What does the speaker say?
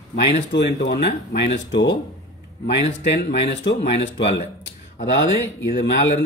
Minus 2 into 1 minus 2, minus 10 minus 2 minus 12. அதாவது இது மேலேருந்து.